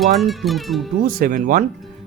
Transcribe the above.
122271।